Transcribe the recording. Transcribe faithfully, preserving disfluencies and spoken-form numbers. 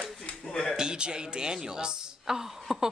B J Daniels. Oh.